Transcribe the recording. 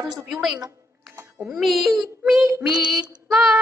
Do violino. O mi, mi, mi, lá.